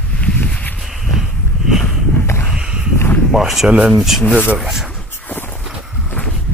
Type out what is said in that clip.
Bahçelerin içinde de var.